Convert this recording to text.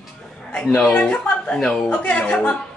No, I cut my no, okay, I cut my.